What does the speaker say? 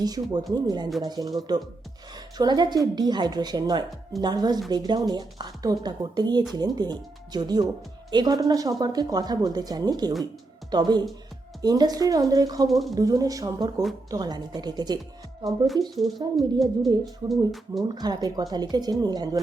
যিশু পত্নী নীলাঞ্জনা সেনগুপ্ত। শোনা যাচ্ছে ডিহাইড্রেশন নয়, নার্ভাস ব্রেকডাউনে আত্মহত্যা করতে গিয়েছিলেন তিনি। যদিও এ ঘটনা সম্পর্কে কথা বলতে চাননি কেউই। তবে ইন্ডাস্ট্রির অন্দরের খবর, দুজনের সম্পর্ক তলানিতে ঠেকেছে। সম্প্রতি সোশ্যাল মিডিয়া জুড়ে শুধুই মন খারাপের কথা লিখেছেন নীলাঞ্জনা।